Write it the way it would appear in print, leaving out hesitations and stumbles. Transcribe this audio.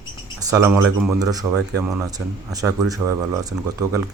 আসসালামু আলাইকুম বন্ধুরা, সবাই কেমন আছেন? আশা করি সবাই ভালো আছেন। গতকাল।